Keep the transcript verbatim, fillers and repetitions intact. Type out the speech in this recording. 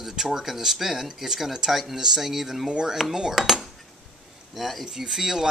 The torque and the spin, it's gonna tighten this thing even more and more. Now, if you feel like